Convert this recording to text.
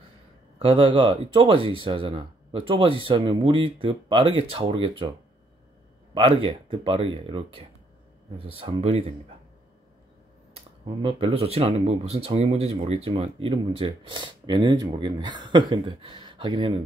가다가 좁아지기 시작하잖아. 좁아지기 시작하면 물이 더 빠르게 차오르겠죠. 빠르게, 더 빠르게 이렇게. 그래서 3번이 됩니다. 뭐 별로 좋지는 않은, 뭐 무슨 청의 문제인지 모르겠지만 이런 문제 몇 년인지 모르겠네요. 근데 하긴 했는데.